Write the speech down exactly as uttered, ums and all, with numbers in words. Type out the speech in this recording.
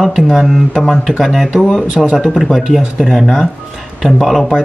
Dengan teman dekatnya itu salah satu pribadi yang sederhana, dan Pak Lopa.